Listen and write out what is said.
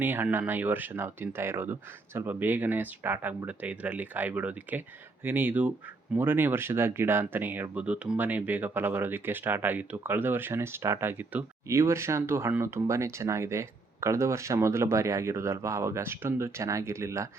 ಹಣ್ಣನ್ನು ಈ ವರ್ಷ ನಾವು ತಿಂತಾ ಇರೋದು. ಸ್ವಲ್ಪ ಬೇಗನೆ ಸ್ಟಾರ್ಟ್ ಆಗಿಬಿಡುತ್ತೆ ಇದರಲ್ಲಿ ಕಾಯಿ ಬಿಡೋದಕ್ಕೆ. ಹಾಗೆಯೇ ಇದು ಮೂರನೇ ವರ್ಷದ ಗಿಡ ಅಂತಲೇ ಹೇಳ್ಬೋದು. ತುಂಬಾ ಬೇಗ ಫಲ ಬರೋದಕ್ಕೆ ಸ್ಟಾರ್ಟ್ ಆಗಿತ್ತು, ಕಳೆದ ವರ್ಷವೇ ಸ್ಟಾರ್ಟ್ ಆಗಿತ್ತು. ಈ ವರ್ಷ ಅಂತೂ ಹಣ್ಣು ತುಂಬಾ ಚೆನ್ನಾಗಿದೆ. ಕಳೆದ ವರ್ಷ ಮೊದಲ ಬಾರಿ ಆಗಿರೋದಲ್ವ, ಆವಾಗ ಅಷ್ಟೊಂದು ಚೆನ್ನಾಗಿರಲಿಲ್ಲ.